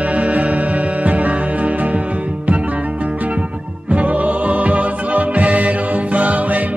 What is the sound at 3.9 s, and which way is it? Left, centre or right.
Music, right.